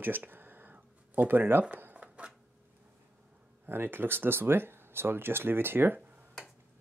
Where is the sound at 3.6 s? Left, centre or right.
Right.